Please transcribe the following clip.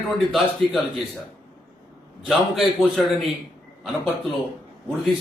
దాష్టీకాలు చేశారు. జామకాయ కోశాడని అనపర్తిలో ఉరితీసి.